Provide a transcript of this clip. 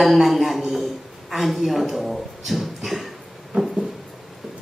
만남이 아니어도 좋다.